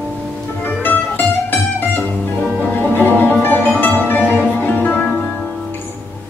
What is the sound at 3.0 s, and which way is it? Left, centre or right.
Music, left.